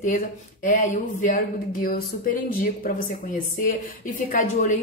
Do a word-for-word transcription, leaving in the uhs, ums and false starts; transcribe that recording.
É aí o Very Good Girl, eu super indico pra você conhecer e ficar de olho.